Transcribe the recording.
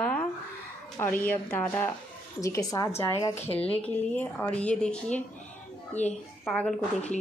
और ये अब दादा जी के साथ जाएगा खेलने के लिए। और ये देखिए, ये पागल को देख लीजिए।